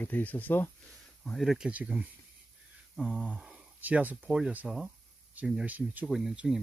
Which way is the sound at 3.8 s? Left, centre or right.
Right.